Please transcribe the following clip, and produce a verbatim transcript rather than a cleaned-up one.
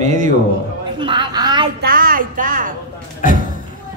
Medio. Ahí está, ahí está.